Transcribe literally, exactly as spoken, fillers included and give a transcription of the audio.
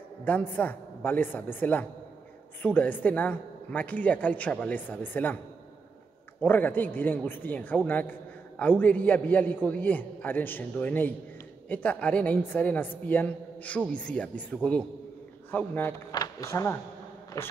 Dantza baleza bezala, zura ez dena makila kaltxa baleza bezala. Horregatik diren guztien jaunak ahuleria bialiko die haren sendoenei, eta haren aintzaren azpian su bizia piztuko du. Jaunak esana.